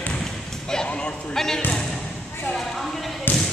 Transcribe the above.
Like on R3. Oh, no. So like, I'm gonna hit.